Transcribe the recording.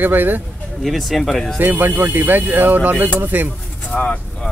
क्या प्राइस है? ये भी सेम प्राइस है। सेम 120, वेज और नॉन वेज दोनों सेम। हाँ।